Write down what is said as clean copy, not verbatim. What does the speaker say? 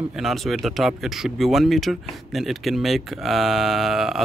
And also at the top it should be 1 meter. Then it can make a